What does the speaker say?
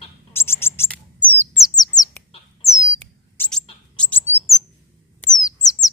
(no speech)